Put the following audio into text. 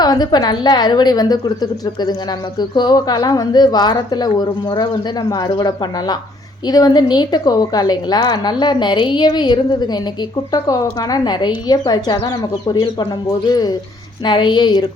வந்து இப்போ நல்ல அறுவடை வந்து கொடுத்துக்கிட்டு இருக்குதுங்க நமக்கு. கோவக்காய்லாம் வந்து வாரத்தில் ஒரு முறை வந்து நம்ம அறுவடை பண்ணலாம். இது வந்து நீட்ட கோவக்காய் இல்லைங்களா, நல்லா நிறையவே இருந்ததுங்க இன்றைக்கி. குட்டை கோவக்காய்னா நிறைய பறிச்சாதான் நமக்கு பொரியல் பண்ணும்போது நிறைய இருக்கும்.